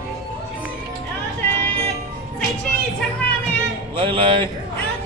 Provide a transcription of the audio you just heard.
Say cheese, turn around, man. Lele.